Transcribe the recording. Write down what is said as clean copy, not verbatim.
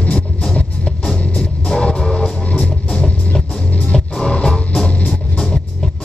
(no speech)